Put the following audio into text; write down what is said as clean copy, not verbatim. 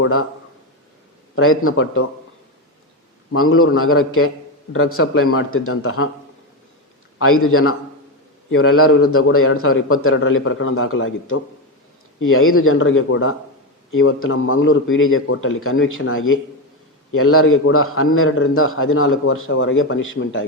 ಕೂಡ ಪ್ರಯತ್ನಪಟ್ಟು ಮಂಗಳೂರು ನಗರಕ್ಕೆ drugs supply ಮಾಡ್ತಿದ್ದಂತಹ ಐದು ಜನ, ಇವರೆಲ್ಲರ ವಿರುದ್ಧ ಕೂಡ 2022ರಲ್ಲಿ ಪ್ರಕರಣ ದಾಖಲಾಗಿತ್ತು. ಈ ಐದು ಜನರಿಗೆ ಕೂಡ ಇವತ್ತು ನಮ್ಮ ಮಂಗಳೂರು PDJ ಕೋರ್ಟಲ್ಲಿ ಕನ್ವಿಕ್ಷನ್ ಆಗಿ ಎಲ್ಲರಿಗೆ ಕೂಡ 12ರಿಂದ 14 ವರ್ಷವರೆಗೆ ಪನಿಷ್ಮೆಂಟ್ ಆಗಿದೆ.